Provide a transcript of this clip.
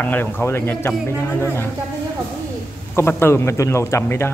อะไรของเขาอะไรเงี้ยจำไม่ได้แล้วนะ จำได้เยอะกว่าพี่ ก็มาเติมกันจนเราจำไม่ได้